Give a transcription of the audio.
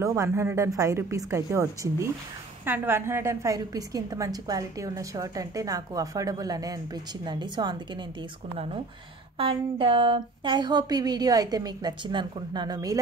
105 రూపీస్కి అయితే వచ్చింది. అండ్ 105 రూపీస్కి ఇంత మంచి క్వాలిటీ ఉన్న షర్ట్ అంటే నాకు అఫోర్డబుల్ అనే అనిపించిందండి. సో అందుకే నేను తీసుకున్నాను. And I hope ఈ వీడియో అయితే మీకు నచ్చింది అనుకుంటున్నాను. మీలో